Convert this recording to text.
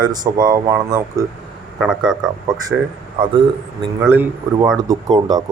ഒരു സ്വഭാവമാണെന്ന് നമുക്ക് കണക്കാക്കാം. പക്ഷേ അത് നിങ്ങളിൽ ഒരുപാട് ദുഃഖം ഉണ്ടാക്കും.